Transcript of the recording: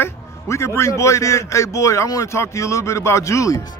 We can bring Boyd in. Hey, Boyd, I want to talk to you a little bit about Julius.